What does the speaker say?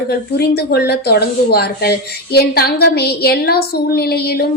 புரிந்து கொள்ள தொடங்குவார்கள். என் தங்கமே, எல்லா சூழ்நிலையிலும்.